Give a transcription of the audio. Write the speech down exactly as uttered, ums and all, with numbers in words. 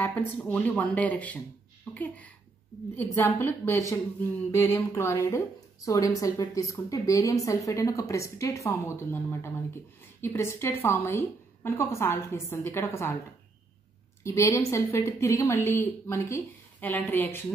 Happens in only one direction. Okay, example barium barium chloride sodium sulphate తీసుకుంటే barium sulphate అని ఒక precipitate form అవుతుంది అనమాట మనకి. ఈ ప్రెసిపిటేట్ ఫామ్ అయ్యి మనకు ఒక సాల్ట్ని ఇస్తుంది. ఇక్కడ ఒక సాల్ట్. ఈ బేరియం సల్ఫేట్ తిరిగి మళ్ళీ మనకి ఎలాంటి రియాక్షన్.